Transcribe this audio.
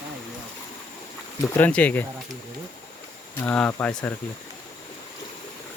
डुकरांची आहे काय? हा, पाय सरकले.